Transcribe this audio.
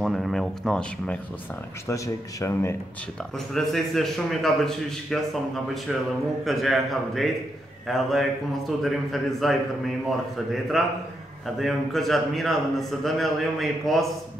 Mundeni me u knaq me këto sene, kështu që kqyrni qita. Po shpresoj se shumë ju ka pëlqyer që kjo, sa më ka pëlqyer edhe mu, kjo gjëja ka vlejt, edhe ku më thu deri më Ferizaj për me i marrë këto letra, edhe janë kogja të mira dhe nëse doni edhe ju me i pas.